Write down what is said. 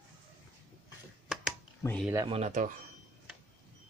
Mahila mo na to.